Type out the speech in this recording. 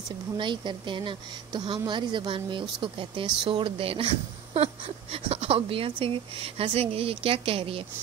भुनाई करते हैं ना, तो हमारी ज़बान में उसको कहते हैं सोड़ देना। आप भी हंसेंगे हंसेंगे ये क्या कह रही है।